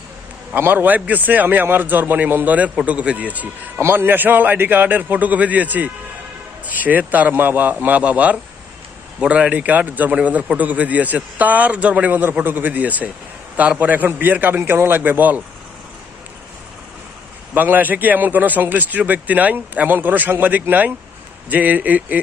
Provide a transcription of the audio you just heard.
আমার ওয়াইফ গেছে, আমি আমার জন্ম নিবন্ধনের ফটোকপি দিয়েছি, আমার ন্যাশনাল আইডি কার্ডের ফটোকপি দিয়েছি। সে তার মা বাবার voter ID card, জন্ম নিবন্ধন ফটোকপি দিয়েছে, তার জন্ম নিবন্ধন ফটোকপি দিয়েছে। তারপর এখন বিয়ের কাবিন কেন লাগবে বল? বাংলাদেশে কি এমন কোনো সংশ্লিষ্ট ব্যক্তি নাই, এমন কোনো সাংবাদিক নাই যে?